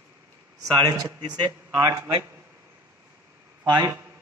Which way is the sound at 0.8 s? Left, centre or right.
Right.